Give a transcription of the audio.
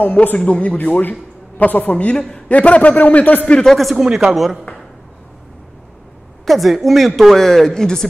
Almoço de domingo de hoje para sua família. E aí, peraí, peraí, peraí, o mentor espiritual quer se comunicar agora. Quer dizer, o mentor é indisciplinado.